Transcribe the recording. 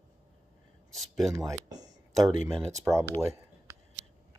It's been like 30 minutes probably.